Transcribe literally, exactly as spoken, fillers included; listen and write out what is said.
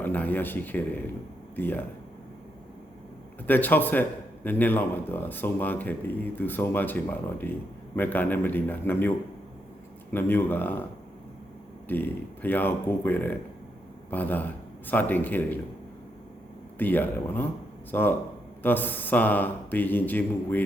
အနိုင်ရရှိခဲ့တယ်လို့သိရတယ်အသက်ခြောက်ဆယ်နှစ်လောက်မှသူကဆုံးပါခဲ့ပြီးသူဆုံးပါချိန်မှာတော့ဒီမက္ကာနဲ့မဒီနာနှစ်မြို့နှစ်မြို့ကဒီဘုရားကိုကိုးကွယ်တဲ့ဘာသာစတင်ခဲ့တယ်လို့သိရတယ်ပေါ့နော်ဆိုတော့သစာပေယဉ်ကျေးမှုဝေး။